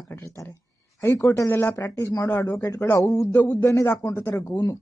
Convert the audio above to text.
ಹಾಕೊಂಡಿರ್ತಾರೆ. ಹೈಕೋರ್ಟಲ್ಲೆಲ್ಲ practice ಮಾಡೋ ಅಡ್ವೊಕೇಟ್ಗಳು ಅವ್ರು ಉದ್ದ ಉದ್ದನೇ ಹಾಕ್ಕೊಂಡಿರ್ತಾರೆ ಗೌನು.